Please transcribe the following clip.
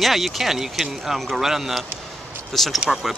Yeah, you can. You can go right on the Central Park website.